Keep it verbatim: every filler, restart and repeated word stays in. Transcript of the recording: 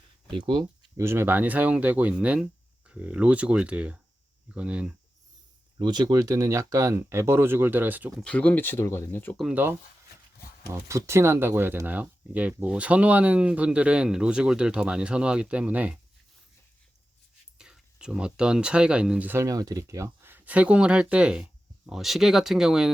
그리고 요즘에 많이 사용되고 있는 그 rose gold, 이거는 rose gold는 약간 ever rose gold라 해서 조금 붉은 빛이 돌거든요. 조금 더 어, 부티난다고 해야 되나요? 이게 뭐 선호하는 분들은 rose gold를 더 많이 선호하기 때문에 좀 어떤 차이가 있는지 설명을 드릴게요. 세공을 할 때 어, 시계 같은 경우에는